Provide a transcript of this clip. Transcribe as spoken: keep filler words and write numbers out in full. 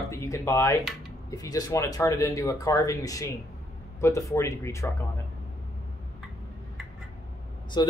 That you can buy if you just want to turn it into a carving machine. Put the forty degree truck on it. So.